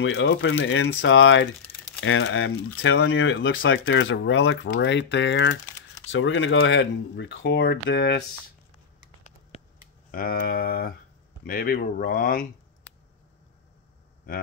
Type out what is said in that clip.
We open the inside, and I'm telling you, it looks like there's a relic right there. So we're going to go ahead and record this. Maybe we're wrong.